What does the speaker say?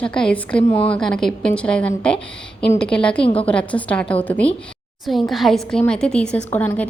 Ice cream కనుక ఇప్పించలేదంటే ఇంటికి వెళ్ళాక ఇంకొక రచ్చ స్టార్ట్ అవుతుంది. సో ఇంకా ఐస్ క్రీమ్ అయితే తీసేసుకోవడానికి అయితే.